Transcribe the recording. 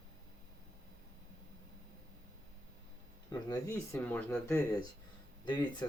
Можна 8, можна 9. Дивіться.